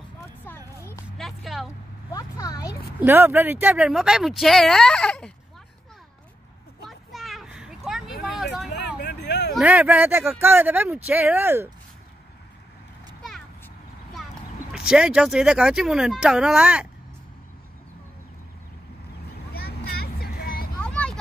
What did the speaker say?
Let's go. Walk side. No, bloody chết rồi mới bé một chế đấy. Walk slow. Walk fast. Record me while I'm going home. Nè, bloody tay có cơ tay bé một chế rồi. Fast. Chế cho gì tay có chứ muốn trở nó lại.